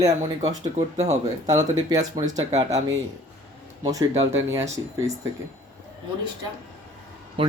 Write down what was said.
এমনই কষ্ট করতে হবে। তাড়াতাড়ি পেঁয়াজ মরিচটা কাট, আমি মসুর ডালটা নিয়ে আসি ফ্রিজ থেকে। মরিচটা।